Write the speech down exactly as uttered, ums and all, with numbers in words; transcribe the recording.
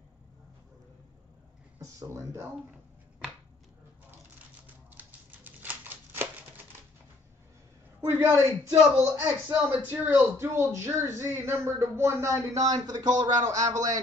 Lindell. We've got a double X L Materials dual jersey numbered to one ninety-nine for the Colorado Avalanche.